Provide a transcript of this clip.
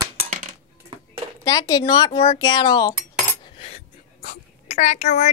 That did not work at all. Cracker, where